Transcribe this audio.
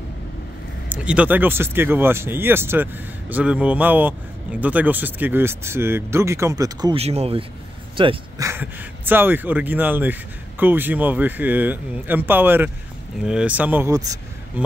I do tego wszystkiego właśnie jeszcze, żeby było mało, do tego wszystkiego jest drugi komplet kół zimowych. Cześć! Całych oryginalnych kół zimowych Empower. Samochód.